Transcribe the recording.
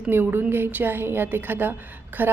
निवडून घ्यायची आहे. यात एखादा खराब.